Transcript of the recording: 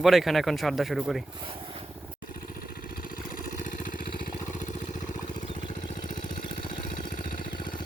পরে এখানে এখন সার দেওয়া শুরু করি।